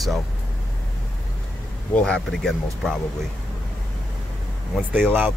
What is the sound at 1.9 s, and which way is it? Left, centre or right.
Speech, centre.